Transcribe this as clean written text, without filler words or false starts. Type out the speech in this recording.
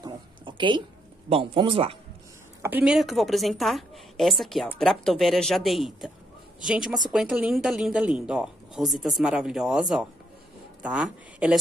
Ok? Bom, vamos lá. A primeira que eu vou apresentar é essa aqui, ó, Graptoveria jadeita. Gente, uma suculenta linda, linda, linda, ó. Rositas maravilhosas, ó, tá? Ela é